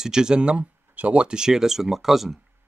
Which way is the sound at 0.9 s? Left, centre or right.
Right.